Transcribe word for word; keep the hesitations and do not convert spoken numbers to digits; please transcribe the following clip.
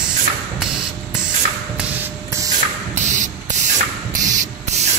(no speech)